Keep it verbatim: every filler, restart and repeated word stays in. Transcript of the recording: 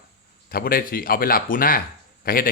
ถ้าผู้ใดสิเอาไปลาบปูนาก็เฮ็ดได้